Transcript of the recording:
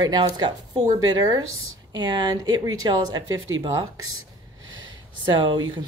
Right now it's got 4 bidders and it retails at 50 bucks. So you can